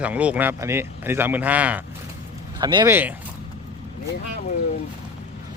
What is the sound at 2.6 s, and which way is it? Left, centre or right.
Speech, centre.